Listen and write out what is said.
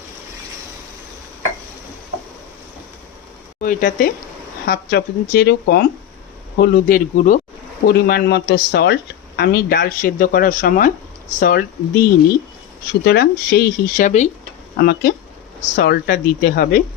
এটাতে হাফ চামচেরও কম হলুদের গুঁড়ো, পরিমাণ মতো সল্ট। আমি ডাল সেদ্ধ করার সময় সল্ট দিইনি, সুতরাং সেই হিসাবেই আমাকে সল্টটা দিতে হবে।